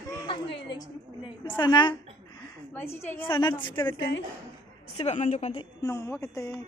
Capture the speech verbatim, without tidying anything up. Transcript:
Sana. Sana step kan. Step manjuk nanti nong wa kete.